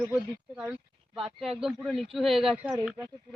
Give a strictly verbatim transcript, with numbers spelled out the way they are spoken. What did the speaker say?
উপর দিচ্ছে, কারণ বাঁধটা একদম পুরো নিচু হয়ে গেছে। আর এই পাশে পুরো।